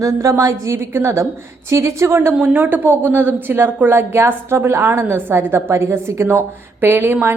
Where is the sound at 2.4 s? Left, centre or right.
Right.